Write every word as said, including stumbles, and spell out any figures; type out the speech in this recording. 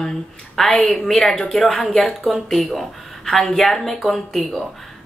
Ay, mira, yo quiero janguear contigo, janguearme contigo.